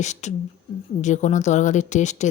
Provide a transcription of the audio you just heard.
যে কোনো তরকারির টেস্টে।